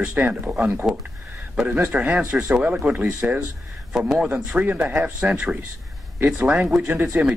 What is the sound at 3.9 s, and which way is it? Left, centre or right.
Speech, centre.